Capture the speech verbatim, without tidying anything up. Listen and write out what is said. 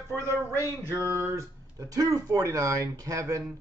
For the Rangers, the two forty-nine, Kevin.